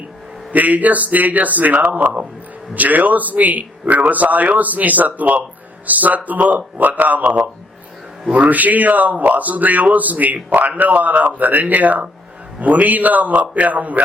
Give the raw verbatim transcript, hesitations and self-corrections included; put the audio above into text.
Tejas तेजस्विनामहम जयोस्मी व्यवसायोस्मी सत्वम सत्ववतामहम ऋषीणाम वासुदेवोस्मी पांडवानाम Dhananjay मुनीनाम अप्यहम.